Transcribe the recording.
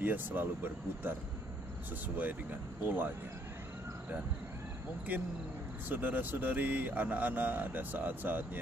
Dia selalu berputar sesuai dengan polanya. Dan mungkin saudara-saudari, anak-anak, ada saat-saatnya.